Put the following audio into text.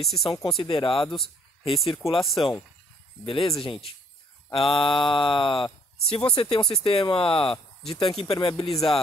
Esses são considerados recirculação. Beleza, gente? Se você tem um sistema de tanque impermeabilizado,